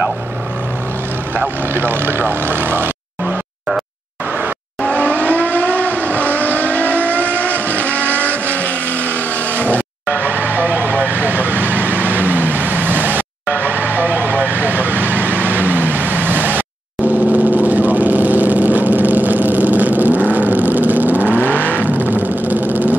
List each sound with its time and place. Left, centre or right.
1.7 s speech: right
4.8 s vehicle: left
10.1 s vehicle: right
21.2 s vehicle: left
22.0 s vehicle: right